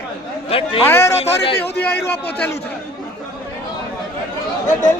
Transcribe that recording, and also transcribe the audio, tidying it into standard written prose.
Higher authority સુધી આયરું આ પહોંચેલું છે.